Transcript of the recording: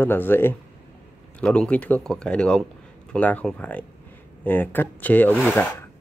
Rất là dễ, nó đúng kích thước của cái đường ống, chúng ta không phải cắt chế ống gì cả.